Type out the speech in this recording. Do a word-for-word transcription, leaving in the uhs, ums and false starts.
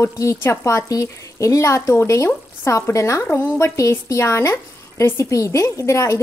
ரொட்டி, சப்பாத்தி எல்லாத்தோடையும் சாப்பிடலாம். ரொம்ப டேஸ்டியான ரெசிபி இது. இதில் இது.